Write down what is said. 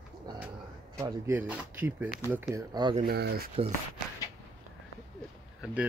Try to get it, keep it looking organized, because I did.